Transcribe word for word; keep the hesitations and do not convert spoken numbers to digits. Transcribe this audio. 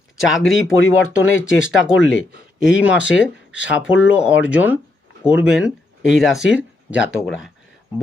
চাকরি পরিবর্তনের চেষ্টা করলে এই মাসে সাফল্য অর্জন করবেন এই রাশির জাতকরা।